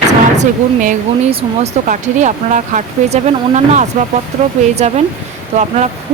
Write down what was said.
শাল, সেগুন, মেহগনি সমস্ত কাঠেরই আপনারা খাট পেয়ে যাবেন, অন্যান্য আসবাবপত্র পেয়ে যাবেন। তো আপনারা।